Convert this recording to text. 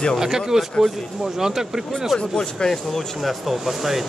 А как его использовать можно? Он так прикольно смотрится. Больше, конечно, лучше на стол поставить.